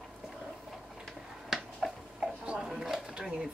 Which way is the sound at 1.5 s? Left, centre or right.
Centre.